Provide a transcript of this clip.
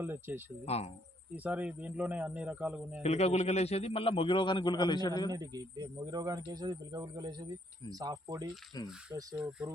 తెచ్చేసేది. ఈసారి దీంట్లోనే అన్ని రకాలుగా ఉన్నాయి. పిలక గుళికలు వేసేది, మళ్ళీ మొగి రోగానికి గుళికలు వేసేది కదా? అన్నిటికీ మొగి రోగానికి వేసేది, పిలక గుళికలు వేసేది, సాఫ్ పొడి ప్లస్ పురుగు.